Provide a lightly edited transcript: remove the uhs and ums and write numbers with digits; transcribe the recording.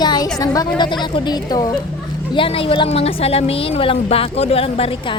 Guys, nang bagong dating ako dito, yan ay walang mga salamin, walang bakod, walang barikada.